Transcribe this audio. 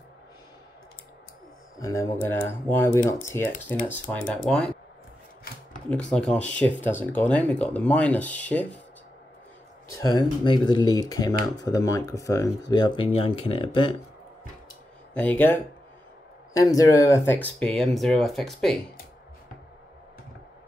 And then we're gonna, why are we not TXing? Let's find out why. Looks like our shift hasn't gone in. We've got the minus shift, tone. Maybe the lead came out for the microphone because we have been yanking it a bit. There you go. M0FXB, M0FXB.